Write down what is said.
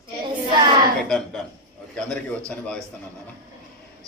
Okay, done done. Okay, అందరికీ వచ్చని భావిస్తున్నాను నాన్న.